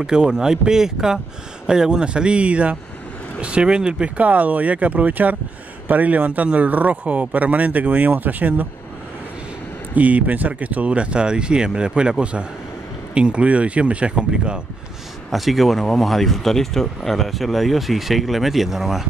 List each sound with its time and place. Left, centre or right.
0.0 s speech: centre; by 8.6 s right
9.9 s speech: right
15.3 s speech: centre